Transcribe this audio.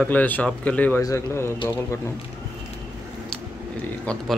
షాప్కి వెళ్ళి వైజాగ్లో గోపాలపట్నం, ఇది కొత్తపల్లి.